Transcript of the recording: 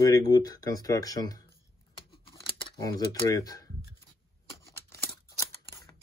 Very good construction on the thread.